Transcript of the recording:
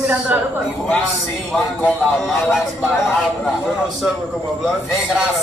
Mirando la luz. Iván, con las malas palabras. Yo no sé cómo hablar. Desgraciado.